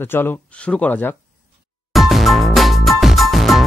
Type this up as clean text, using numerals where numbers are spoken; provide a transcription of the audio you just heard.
তো চলো শুরু করা যাক।